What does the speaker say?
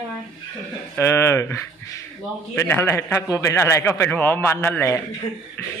เออ ลองกิน เป็นอะไร ถ้ากูเป็นอะไรก็เป็นเพราะมันนั่นแหละ